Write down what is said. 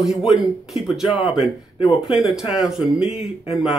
He wouldn't keep a job, and there were plenty of times when me and my